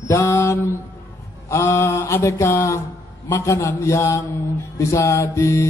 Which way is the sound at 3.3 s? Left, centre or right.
Left.